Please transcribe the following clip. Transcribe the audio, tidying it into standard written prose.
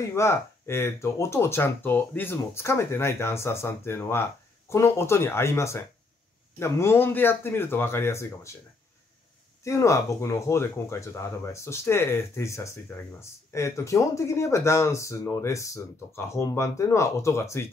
いは、音をちゃんとリズムをつかめてないダンサーさんっていうのは、この音に合いません。だから無音でやってみると分かりやすいかもしれない。っていうのは僕の方で今回ちょっとアドバイスとして、提示させていただきます。基本的にやっぱりダンスのレッスンとか本番っていうのは音がついて